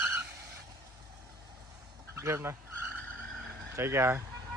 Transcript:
Game này. Chạy gà.